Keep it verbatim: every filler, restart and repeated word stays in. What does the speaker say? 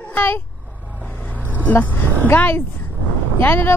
ल गाइज, यहाँनिर।